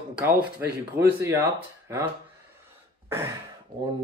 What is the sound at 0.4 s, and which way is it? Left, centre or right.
Speech, centre.